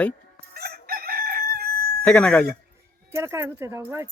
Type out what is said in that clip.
हे का ना काय? त्याला काय होतं?